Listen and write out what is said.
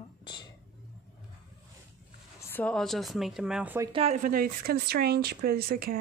So I'll just make the mouth like that, even though it's kind of strange, but it's okay.